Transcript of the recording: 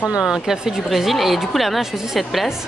Prendre un café du Brésil et du coup Lana a choisi cette place.